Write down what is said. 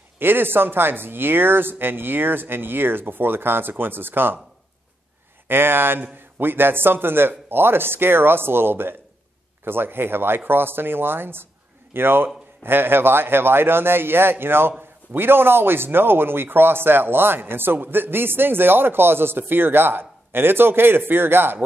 It is sometimes years and years and years before the consequences come. And that's something that ought to scare us a little bit. Because like, hey, have I crossed any lines? You know, have I done that yet? You know, we don't always know when we cross that line. And so these things, they ought to cause us to fear God. And it's okay to fear God.